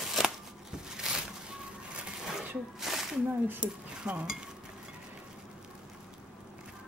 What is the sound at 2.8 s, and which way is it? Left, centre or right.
Snake, centre.